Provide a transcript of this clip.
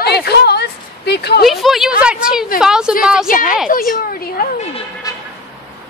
Because we thought you was like 2,000 miles ahead. I thought you were already home.